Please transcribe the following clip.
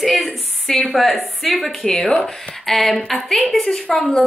This is super, super cute. I think this is from Love.